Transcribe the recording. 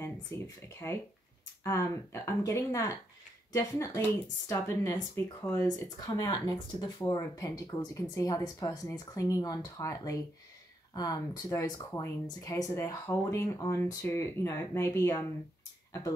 Defensive, okay? I'm getting that definitely stubbornness because it's come out next to the Four of Pentacles. You can see how this person is clinging on tightly to those coins, okay? So they're holding on to, you know, maybe a